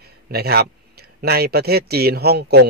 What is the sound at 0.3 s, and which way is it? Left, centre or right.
Speech, right.